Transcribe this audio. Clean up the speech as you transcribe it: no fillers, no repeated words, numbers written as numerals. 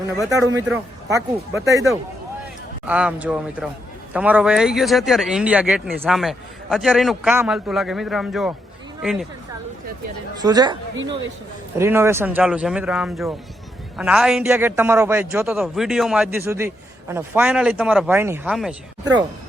તમને બતાડું મિત્રો, પાકું બતાવી દઉં. આમ જુઓ મિત્રો, તમારો ભાઈ આવી ગયો છે અત્યારે ઇન્ડિયા ગેટની સામે. અત્યારે એનું કામ હાલતું લાગે મિત્રો. આમ જુઓ, ઇન્ડિયા શું છે? રિનોવેશન ચાલુ છે મિત્રો. આમ જો, અને આ ઇન્ડિયા ગેટ તમારો ભાઈ જોતો તો વિડીયોમાં આજ દી સુધી, અને ફાઇનલી તમારા ભાઈની સામે છે મિત્રો.